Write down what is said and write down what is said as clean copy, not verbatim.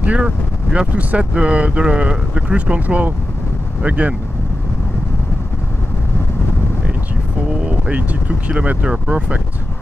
Here you have to set the cruise control again. 84, 82 kilometer, perfect.